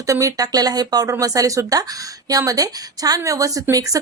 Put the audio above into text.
मीठ टाकलेलं आहे, पावडर मसाले सुद्धा यामध्ये छान व्यवस्थित मिक्स.